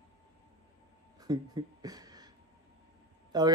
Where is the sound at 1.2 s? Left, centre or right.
Centre.